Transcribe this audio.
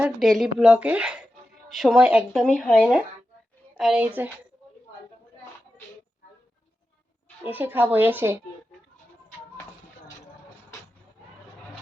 Daily ব্লগে সময় একদমই হয় না। আর এই যে এসে খাবো, এসে।